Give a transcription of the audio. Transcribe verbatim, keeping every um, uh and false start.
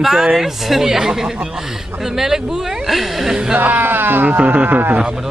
Vaders. Ja. De melkboer. Ja.